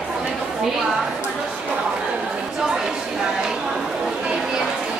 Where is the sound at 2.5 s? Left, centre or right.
Centre.